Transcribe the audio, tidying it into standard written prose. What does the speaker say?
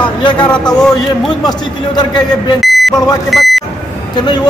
ये कर रहा था वो, ये मौज मस्ती के लिए उधर गए, ये बड़वा के बाद कि नहीं वो।